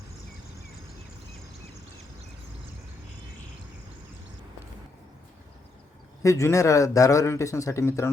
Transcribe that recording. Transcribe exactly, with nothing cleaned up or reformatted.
हे जुन्या रा धारावी रेल्वे स्टेशनसाठी मित्रांनो.